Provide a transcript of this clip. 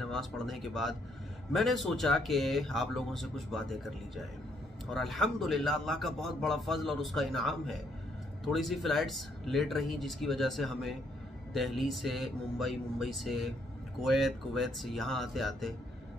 नमाज़ पढ़ने के बाद मैंने सोचा कि आप लोगों से कुछ बातें कर ली जाए। और अल्हम्दुलिल्लाह अल्लाह का बहुत बड़ा फ़ज़ल और उसका इनाम है, थोड़ी सी फ़्लाइट्स लेट रही जिसकी वजह से हमें दिल्ली से मुंबई, मुंबई से कुवैत, कुवैत से यहाँ आते आते।